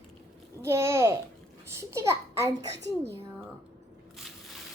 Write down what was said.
이게 쉽지가 않거든요.